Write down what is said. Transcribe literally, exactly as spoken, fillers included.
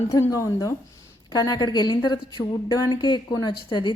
అందంగా ఉందో. కానీ అక్కడికి వెళ్ళిన తర్వాత చూడడానికే ఎక్కువ నచ్చుతుంది.